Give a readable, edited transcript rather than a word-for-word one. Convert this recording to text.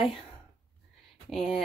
And